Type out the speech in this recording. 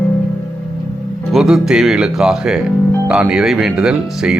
பொது தேவைகளுக்காக நான் இறைவேண்டுதல் செய்கிறேன்.